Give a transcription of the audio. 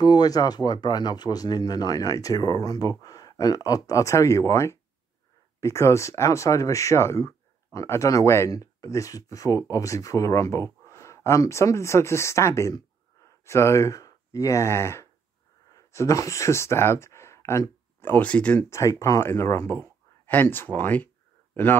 People always ask why Brian Knobbs wasn't in the 1992 Royal Rumble, and I'll tell you why. Because outside of a show, I don't know when, but this was before, obviously before the Rumble, somebody decided to stab him. So, yeah. So Knobbs was stabbed and obviously didn't take part in the Rumble. Hence why, and